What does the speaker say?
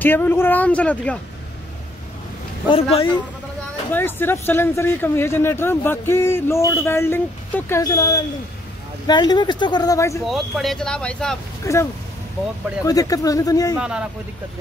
ठीक है, बिल्कुल आराम से लग गया। और भाई सिर्फ साइलेंसर की कमी है जनरेटर में, बाकी लोड वेल्डिंग तो कैसे चला? वेल्डिंग में किस तो कर रहा था भाई? बहुत बढ़िया चला भाई साहब। गजब, बहुत बढ़िया। कोई दिक्कत परेशानी तो नहीं आई? ना ना ना, कोई दिक्कत नहीं।